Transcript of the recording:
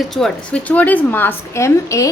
Switch word is mask,